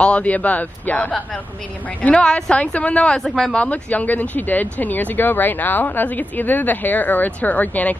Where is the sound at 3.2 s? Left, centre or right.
Centre.